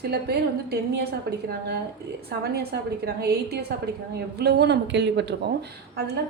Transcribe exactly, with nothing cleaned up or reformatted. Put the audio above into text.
சில பேர் வந்து டென் இயர்ஸாக படிக்கிறாங்க, செவன் இயர்ஸாக படிக்கிறாங்க, எயிட் இயர்ஸாக படிக்கிறாங்க. எவ்வளவோ நம்ம கேள்விப்பட்டிருக்கோம். அதெல்லாம்.